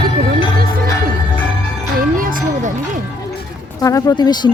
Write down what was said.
এমনি আসলো বোধহয় নাকি? পাড়া প্রতিবেশী।